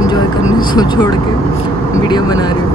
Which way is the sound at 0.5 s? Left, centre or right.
Centre.